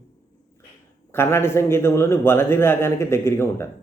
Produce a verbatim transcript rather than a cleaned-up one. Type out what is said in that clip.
కర్ణాటక సంగీతంలోని వలది రాగానికి దగ్గరగా ఉంటారు.